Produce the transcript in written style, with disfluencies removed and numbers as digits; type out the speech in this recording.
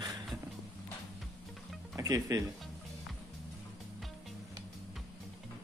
Aqui, filha.